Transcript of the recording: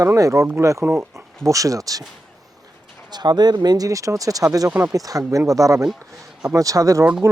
কারণে রডগুলো এখনও বসে যাচ্ছে। ছাদের মেইন জিনিসটা হচ্ছে, ছাদে যখন আপনি থাকবেন বা দাঁড়াবেন, আপনার ছাদের রডগুলো।